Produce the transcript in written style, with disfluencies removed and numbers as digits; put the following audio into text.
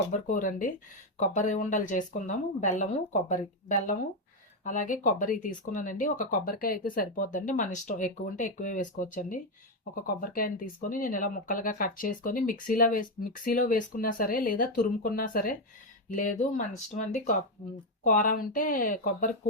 కొబ్బరి కూర అండి. కొబ్బరి ఉండలు చేసుకుందాము. బెల్లము, కొబ్బరి, బెల్లము అలాగే కొబ్బరి తీసుకున్నానండి. ఒక కొబ్బరికాయ అయితే సరిపోద్దండి. మన ఇష్టం, ఎక్కువ ఉంటే ఎక్కువే వేసుకోవచ్చండి. ఒక కొబ్బరికాయని తీసుకొని నేను ఇలా ముక్కలుగా కట్ చేసుకొని మిక్సీలో వేసుకున్నా సరే, లేదా తురుముకున్నా సరే, లేదు మన ఇష్టం అండి. కూర ఉంటే కొబ్బరి.